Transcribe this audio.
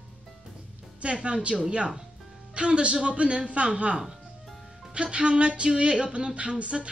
再放酒药，烫的时候不能放哈，它烫了酒药要不能烫死。